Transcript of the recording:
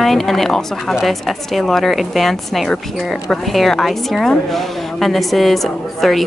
And they also have this Estée Lauder Advanced Night Repair Eye Serum, and this is 30.